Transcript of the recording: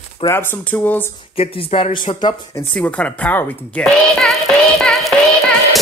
Grab some tools, get these batteries hooked up, and see what kind of power we can get.